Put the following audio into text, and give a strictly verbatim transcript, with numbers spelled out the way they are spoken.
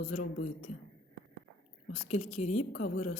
Зробити, оскільки ріпка виросла.